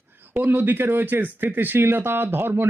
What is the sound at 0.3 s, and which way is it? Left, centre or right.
Speech, right.